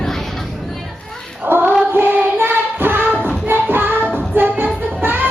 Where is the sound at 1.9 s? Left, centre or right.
Right.